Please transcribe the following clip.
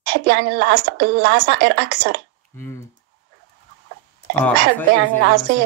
يعني العصائر أكثر. بحب يعني عصاير زي إيه العصير.